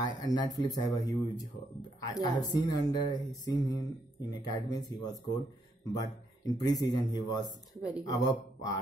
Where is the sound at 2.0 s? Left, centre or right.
Centre.